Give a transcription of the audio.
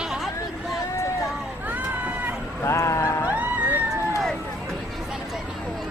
I'd be glad to die. Bye.